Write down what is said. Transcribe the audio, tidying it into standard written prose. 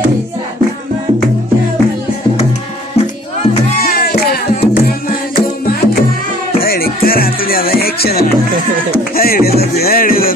करा तुझ्या एक्शन.